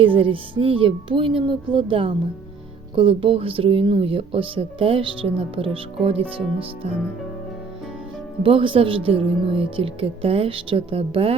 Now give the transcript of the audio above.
Зарясніє буйними плодами, коли Бог зруйнує усе те, що на перешкоді цьому стане. Бог завжди руйнує тільки те, що тебе.